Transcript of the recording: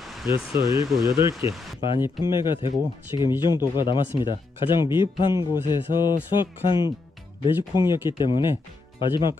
여섯, 일곱, 여덟 개 많이 판매가 되고 지금 이 정도가 남았습니다. 가장 미흡한 곳에서 수확한 메주콩이었기 때문에 마지막.